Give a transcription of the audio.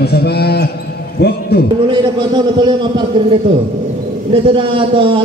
Saba' waktu. Mulai dapat tahu na tole maparkir itu. Itu dah atau.